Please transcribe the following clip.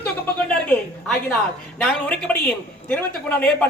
கொண்டார்கள். ஆகினால் நாங்கள் உரைக்கப்படி தெரிவித்துக் கொண்டால் ஏற்பாடு.